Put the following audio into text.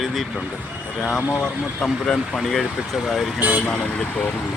എഴുതിയിട്ടുണ്ട്. രാമവർമ്മ തമ്പുരാൻ പണി കഴിപ്പിച്ചതായിരിക്കണമെന്നാണ് എനിക്ക് തോന്നുന്നത്.